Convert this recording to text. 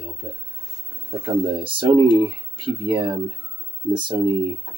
But like on the Sony PVM and the Sony